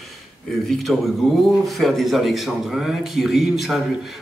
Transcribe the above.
Victor Hugo, faire des alexandrins qui riment, ça.